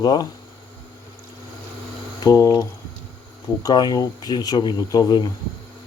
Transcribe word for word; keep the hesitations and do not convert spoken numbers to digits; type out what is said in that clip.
Po płukaniu pięciominutowym.